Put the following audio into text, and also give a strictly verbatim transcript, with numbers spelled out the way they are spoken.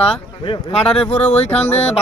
ফাটানোর পরে ওইখান দিয়ে।